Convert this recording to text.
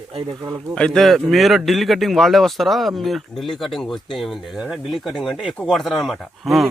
5 ఎకరాలకు. అయితే మీరు ఢిల్లీ కటింగ్ వాళ్ళే వస్తారా మీరు? ఢిల్లీ కటింగ్ వస్తే ఏమైంది అంటే, ఢిల్లీ కటింగ్ అంటే ఎక్కువ కొడతారు అనమాట.